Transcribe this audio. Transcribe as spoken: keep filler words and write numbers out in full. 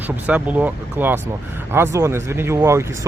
Щоб все було класно. Газони, зверніть увагу, які.